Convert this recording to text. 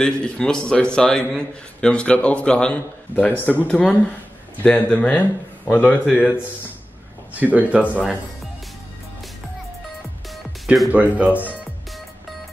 Ich muss es euch zeigen. Wir haben es gerade aufgehangen. Da ist der gute Mann, Dan the Man. Und Leute, jetzt zieht euch das rein. Gebt euch das.